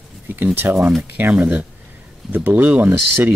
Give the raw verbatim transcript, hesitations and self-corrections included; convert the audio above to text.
If you can tell on the camera, the, the blue on the city.